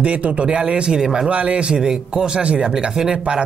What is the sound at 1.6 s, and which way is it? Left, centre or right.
Speech, right.